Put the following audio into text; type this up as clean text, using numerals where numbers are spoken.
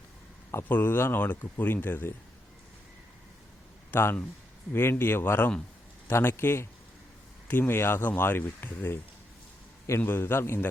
அப்பொழுதுதான் அவனுக்கு புரிந்தது, தான் வேண்டிய வரம் தனக்கே தீமையாக மாறிவிட்டது என்பதுதான் இந்த.